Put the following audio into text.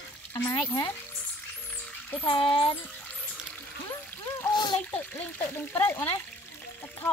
អាម៉េចហ៎ទីផែនអូលេងទឹកលេងទឹកនឹងព្រឹកមកណាទឹកខ។